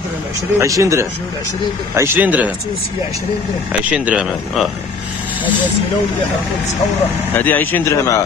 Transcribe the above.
20 درهم. 20 درهم. 20 درهم. 20 درهم. 20 درهم هذه. هذه 20 درهم.